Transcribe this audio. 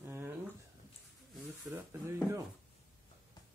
And lift it up, and there you go.